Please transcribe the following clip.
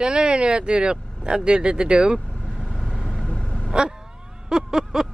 Känner du nu att du är lite dum?